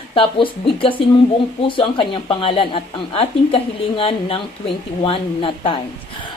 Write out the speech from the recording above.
Tapos bigkasin mong buong puso ang kanyang pangalan at ang ating kahilingan ng 21 na times.